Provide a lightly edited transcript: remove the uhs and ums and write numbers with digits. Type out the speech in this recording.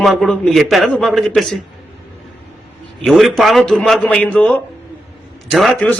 దుర్మార్గుడు? మీకు చెప్పారా దుర్మార్గుడు అని చెప్పేసి? ఎవరి పాలన దుర్మార్గం అయ్యిందో జనాలు తెలుసు.